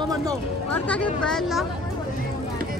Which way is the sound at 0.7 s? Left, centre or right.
Centre.